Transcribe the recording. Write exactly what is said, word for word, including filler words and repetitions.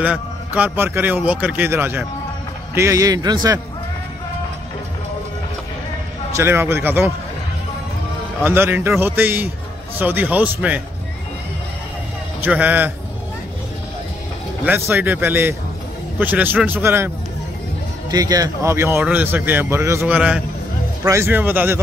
है, car park करें और वॉक करके इधर आ जाएं। ठीक है, ये एंट्रेंस है। चलिए मैं आपको दिखाता हूँ। अंदर इंटर होते ही सऊदी हाउस में जो है लेफ्ट साइड में पहले कुछ रेस्टोरेंट्स वगैरह हैं। ठीक है, आप यहाँ ऑर्डर दे सकते हैं, बर्गर्स वगैरह हैं। प्राइस भी मैं बता देता हूँ।